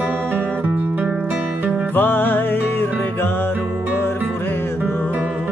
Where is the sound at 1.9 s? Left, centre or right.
Left.